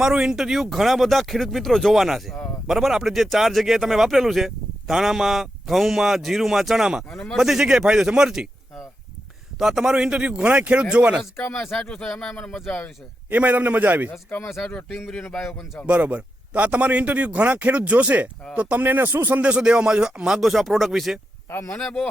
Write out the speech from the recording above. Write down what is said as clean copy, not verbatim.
તમારું ઇન્ટરવ્યુ ઘણા બધા ખેડૂત મિત્રો જોવાના છે. બરાબર? આપણે જે ચાર જગ્યાએ તમે વાપરેલું છે, ધાણામાં, ઘઉંમાં, જીરુમાં, ચણામાં, અને બધી જગ્યાએ ફાયદો છે, મરચી. તો આ તમારું ઇન્ટરવ્યુ ઘણા ખેડૂત જોવાના છે. રસકામાં સાચું છે, એમાં મને મજા આવી છે. એમાંય તમને મજા આવી? રસકામાં સાચું, ટીમરી ને બાયો 95. બરોબર. તો આ તમારું ઇન્ટરવ્યુ ઘણા ખેડૂત જોશે, તો તમને એને શું સંદેશો દેવા માંગો છો આ પ્રોડક્ટ વિશે? હા, મને બહુ.